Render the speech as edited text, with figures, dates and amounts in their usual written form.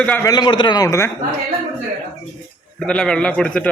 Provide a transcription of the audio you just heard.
വെള്ളം കൊടുത്തിട്ടാണോ കൊണ്ടുവന്നേ? ഇവിടുന്നല്ല വെള്ളം കൊടുത്തിട്ട്.